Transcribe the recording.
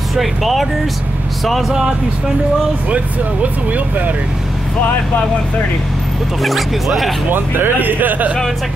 Straight boggers, sawzall out these fender wells. What's the wheel pattern? 5 by 130. What the f is that? 130? So it's like